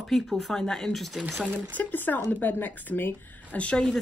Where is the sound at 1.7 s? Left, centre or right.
Left.